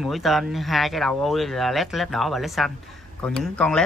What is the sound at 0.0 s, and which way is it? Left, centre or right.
Speech, centre.